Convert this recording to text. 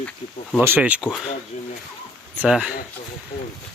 Лошичку. Це.